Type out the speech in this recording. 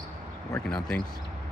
Working on things.